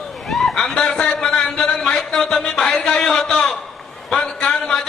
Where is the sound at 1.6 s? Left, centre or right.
Centre.